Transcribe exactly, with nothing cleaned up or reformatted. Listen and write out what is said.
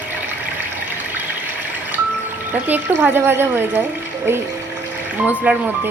যাতে একটু ভাজা ভাজা হয়ে যায় ওই মশলার মধ্যে।